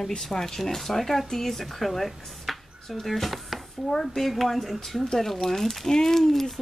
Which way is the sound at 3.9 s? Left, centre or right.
Centre.